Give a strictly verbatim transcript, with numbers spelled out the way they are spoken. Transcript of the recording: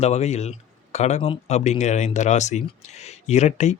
அந்த வகையில் கடகம் அப்படிங்கிற இந்த ராசி இரட்டை.